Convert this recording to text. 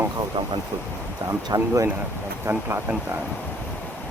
เข้าทำการฝึกตามชั้นด้วยนะครับตามชั้นคลาสต่างๆ